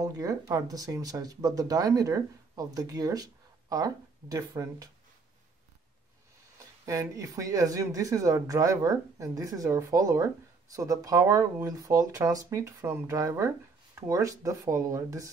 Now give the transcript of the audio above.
Gear are the same size, but the diameter of the gears are different. And if we assume this is our driver and this is our follower, so the power will transmit from driver towards the follower. This